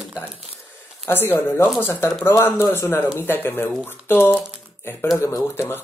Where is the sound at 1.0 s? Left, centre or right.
Left.